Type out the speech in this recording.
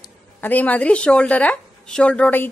அதே மாதிரி ஷோல்டரோட.